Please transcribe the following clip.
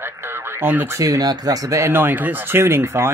on the tuner, because that's a bit annoying, because it's tuning fine.